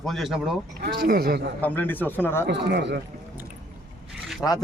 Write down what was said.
Phone చేసినప్పుడు వస్తున్నారు sir. Complaint ఇస్తే వస్తున్నారా? వస్తున్నారు సార్. రాత్రి.